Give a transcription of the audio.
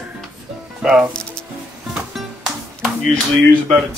Usually use about a